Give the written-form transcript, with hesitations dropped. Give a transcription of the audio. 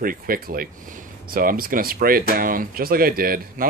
Pretty quickly. So I'm just going to spray it down just like I did. Not